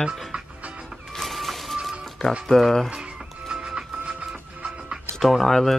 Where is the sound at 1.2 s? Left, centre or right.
Centre.